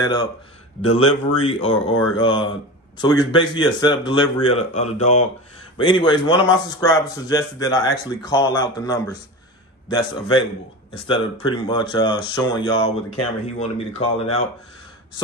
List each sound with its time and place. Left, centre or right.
1.4 s speech: centre